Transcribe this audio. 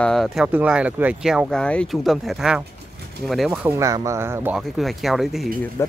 Theo tương lai là quy hoạch treo cái trung tâm thể thao. Nhưng mà nếu mà không làm mà bỏ cái quy hoạch treo đấy thì đất.